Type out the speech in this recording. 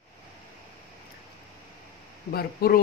भरपूर.